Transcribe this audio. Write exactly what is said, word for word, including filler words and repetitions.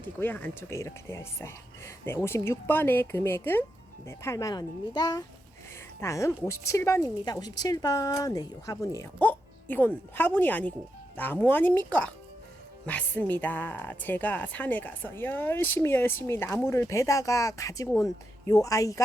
이고요. 안쪽에 이렇게 되어 있어요. 네, 오십육 번의 금액은 네, 팔만 원입니다. 다음 오십칠 번입니다. 오십칠 번. 네, 요 화분이에요. 어? 이건 화분이 아니고 나무 아닙니까? 맞습니다. 제가 산에 가서 열심히 열심히 나무를 베다가 가지고 온 요 아이가.